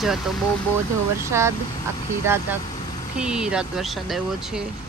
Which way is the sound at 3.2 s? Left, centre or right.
Centre.